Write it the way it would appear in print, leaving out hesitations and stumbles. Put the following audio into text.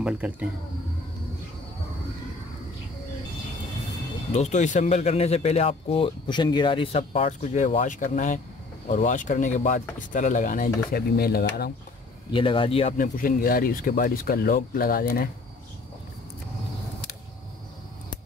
करते हैं। दोस्तों असेंबल करने से पहले आपको पुशन गिरारी सब पार्ट्स को जो है वॉश करना है और वॉश करने के बाद इस तरह लगाना है जैसे अभी मैं लगा रहा हूँ। ये लगा दिया आपने पुशन गिरारी, उसके बाद इसका लॉक लगा देना है।